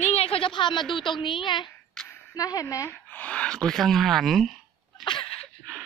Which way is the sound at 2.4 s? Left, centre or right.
Left.